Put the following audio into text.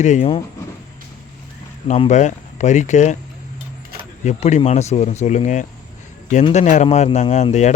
கீரையும் நம்ம பறிக்க எப்படி மனசு வரும் சொல்லுங்கள்? எந்த நேரமாக இருந்தாங்க அந்த.